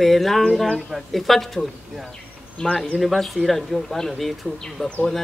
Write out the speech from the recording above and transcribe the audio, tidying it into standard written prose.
Kwenanga ifactory. Ma university ira ndio bana betu bakona.